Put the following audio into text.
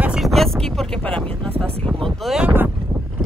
Voy a decir jet ski porque para mí es más fácil moto de agua.